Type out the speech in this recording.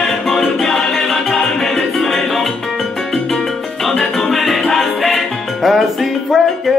Volvió a levantarme del suelo, donde tú me dejaste. Así fue que.